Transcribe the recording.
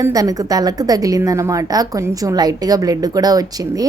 తనకు తలకు తగిలిందనమాట, కొంచెం లైట్గా బ్లడ్ కూడా వచ్చింది.